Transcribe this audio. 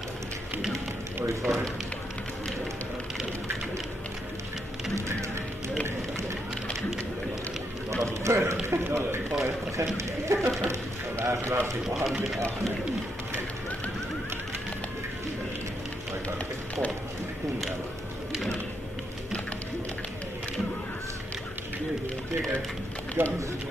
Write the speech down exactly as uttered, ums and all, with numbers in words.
Oi, sorry. Mä otan sut Joo, joo. Hoida se. On vähän Vähän sivu. Ahne. Aika. Kolme. Tunteella. G G. Guns.